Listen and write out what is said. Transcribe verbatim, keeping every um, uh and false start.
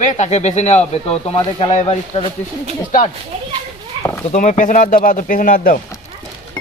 তাকে বেছে নেওয়া হবে। তো তোমাদের খেলা এবার স্টার্ট হচ্ছে, স্টার্ট। তো তুমি পেছনে হাত দাও, বা পেছনে হাত দাও।